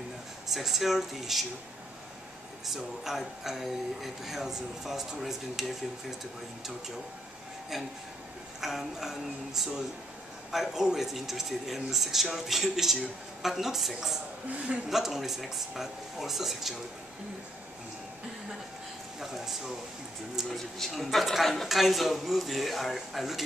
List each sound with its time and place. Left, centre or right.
0.5 s speech: centre
2.6 s speech: centre
7.7 s speech: centre
19.1 s speech: centre
20.4 s speech: centre